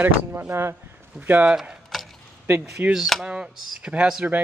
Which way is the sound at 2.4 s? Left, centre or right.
Right.